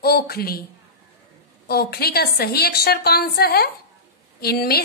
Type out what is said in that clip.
ओखली। ओखली का सही अक्षर कौन सा है? इनमें।